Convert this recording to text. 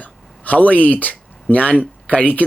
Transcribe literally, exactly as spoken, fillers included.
How I eat, ഞാൻ കഴിക്കുന്ന.